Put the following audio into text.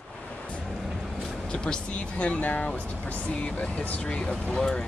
To perceive him now is to perceive a history of blurring.